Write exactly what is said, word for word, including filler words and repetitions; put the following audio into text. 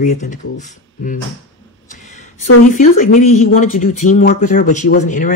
Three of Pentacles. Mm. So he feels like maybe he wanted to do teamwork with her, but she wasn't interested.